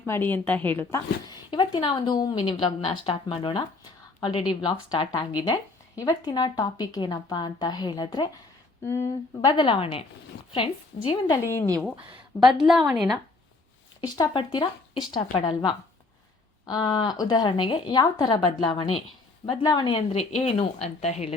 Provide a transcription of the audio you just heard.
ಮಾಡಿ ಅಂತ ಹೇಳುತ್ತಾ ಇವತ್ತಿನ ಒಂದು ಮಿನಿ ವ್ಲಾಗ್ನ ಸ್ಟಾರ್ಟ್ ಮಾಡೋಣ. Already vlog start ಆಗಿದೆ. ಇವತ್ತಿನ ಟಾಪಿಕ್ ಏನಪ್ಪ ಅಂತ ಹೇಳಿದ್ರೆ ಬದಲಾವಣೆ. ಫ್ರೆಂಡ್ಸ್, ಜೀವನದಲ್ಲಿ ನೀವು ಬದಲಾವಣೆನ ಇಷ್ಟಪಡ್ತೀರಾ, ಇಷ್ಟಪಡಲ್ವಾ? ಉದಾಹರಣೆಗೆ ಯಾವ ಥರ ಬದಲಾವಣೆ, ಬದಲಾವಣೆ ಅಂದರೆ ಏನು ಅಂತ ಹೇಳಿದ್ರೆ.